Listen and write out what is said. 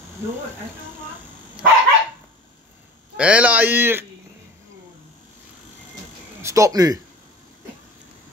Noor en Noah. Ella hier. Stop nu.